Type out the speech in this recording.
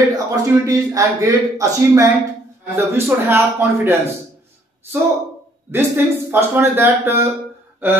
Opportunities and great achievement, and we should have confidence. So these things, first one is that.